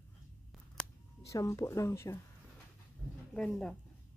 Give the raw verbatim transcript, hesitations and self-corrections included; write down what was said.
Sampu lang siya. Ganda.